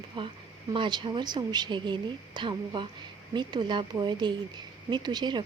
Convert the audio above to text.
माझ्यावर संशय घेणे थांबवा. मी तुला बळ देईन. मी तुझे.